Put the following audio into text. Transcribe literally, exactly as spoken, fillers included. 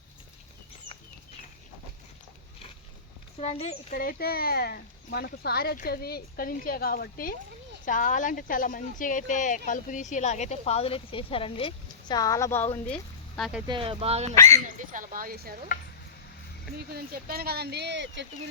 చూడండి, ఇక్కడైతే మనకు సారి వచ్చేది ఇక్కడి నుంచే కాబట్టి చాలా అంటే చాలా మంచిగా అయితే కలుపు తీసి ఇలాగైతే పాదులు అయితే చేశారండి. చాలా బాగుంది, నాకైతే బాగా నచ్చిందండి, చాలా బాగా చేశారు. మీకు నేను చెప్పాను కదండి చెట్టు గురించి.